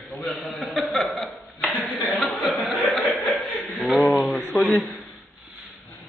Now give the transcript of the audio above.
너무 약하네요. 와, 손이.